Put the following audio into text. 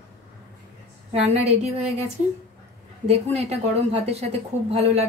রান্না রেডি হয়ে গেছে। দেখুন, এটা গরম ভাতের সাথে খুব ভালো লাগে।